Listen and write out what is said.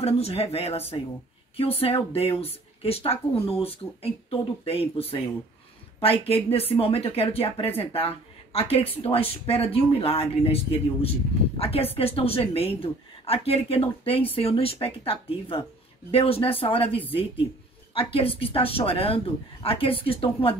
Nos revela, Senhor, que o Senhor é o Deus que está conosco em todo o tempo, Senhor. Pai querido, nesse momento eu quero te apresentar aqueles que estão à espera de um milagre neste dia de hoje. Aqueles que estão gemendo, aquele que não tem, Senhor, nenhuma expectativa. Deus, nessa hora visite. Aqueles que estão chorando, aqueles que estão com uma